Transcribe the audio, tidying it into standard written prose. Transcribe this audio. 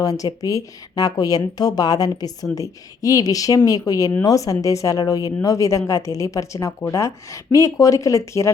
అని చెప్పి నాకు ఎంతో బాధ అనిపిస్తుంది. ఈ విషయం మీకు ఎన్నో సందేశాలలో ఎన్నో విధంగా తెలియపరిచినా కూడా మీ కోరికలు తీర.